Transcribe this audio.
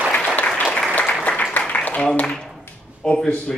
Obviously,